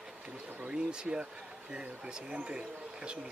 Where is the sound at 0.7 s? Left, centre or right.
Centre.